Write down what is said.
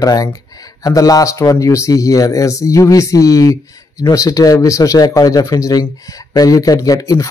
Rank. And the last one you see here is UVCE, University of Visvesvaraya College of Engineering, where you can get